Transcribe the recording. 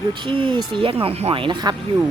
อยู่ที่สี่แยกหนองหอยนะครับ อยู่